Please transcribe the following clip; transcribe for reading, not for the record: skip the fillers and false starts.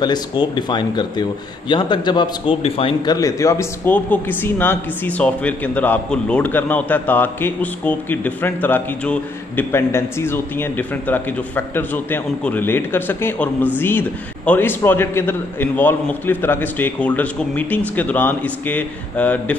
पहले scope define करते हो। यहाँ तक जब आप स्कोप डिफाइन कर लेते हो, अब इस स्कोप को किसी ना किसी सॉफ्टवेयर के अंदर आपको लोड करना होता है ताकि उस स्कोप की डिफरेंट तरह की जो डिपेंडेंसीज होती हैं, डिफरेंट तरह के जो फैक्टर्स होते हैं, उनको रिलेट कर सकें और मज़ीद और इस प्रोजेक्ट के अंदर इन्वॉल्व मुख्तलिफ तरह के स्टेक होल्डर्स को मीटिंग्स के दौरान इसके।